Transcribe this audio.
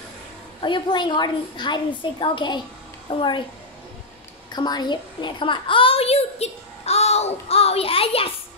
Oh, you're playing hard and hide and seek. Okay, don't worry. Come on here. Yeah, come on. Oh, you. Oh, yeah, yes.